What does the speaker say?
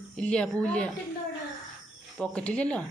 ഇല്ല, പൂവില്ല, പോക്കറ്റില്ലല്ലോ.